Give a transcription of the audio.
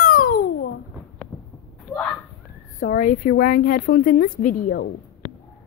No! What? Sorry if you're wearing headphones in this video.